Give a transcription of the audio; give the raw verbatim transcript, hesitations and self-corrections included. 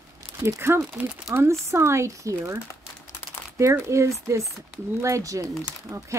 You come you, on the side here, there is this legend, okay?